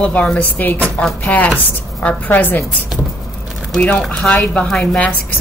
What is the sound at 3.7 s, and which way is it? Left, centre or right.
A woman's voice, centre.